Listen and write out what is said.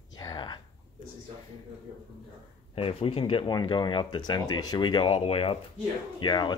Yeah. This is definitely going to be a premiere. Hey, if we can get one going up that's empty, should we go all the way up? Yeah. Yeah, let's.